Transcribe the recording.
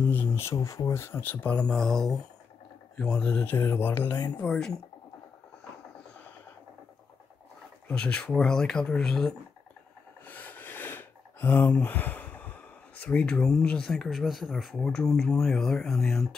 And so forth. That's the bottom of the hull. You wanted to do the waterline version. Plus there's 4 helicopters with it. 3 drones I think is with it, or 4 drones, one or the other, and then